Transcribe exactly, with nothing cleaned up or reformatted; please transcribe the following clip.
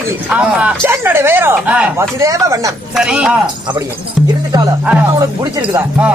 ஆமா. என்னுடைய பெயரோ வசுதேவ வண்ணன். சரி. அப்படி இருந்துட்டாலும் உனக்கு பிடிச்சிருக்குதா?